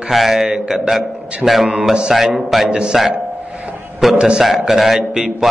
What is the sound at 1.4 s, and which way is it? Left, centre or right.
A man's voice, centre.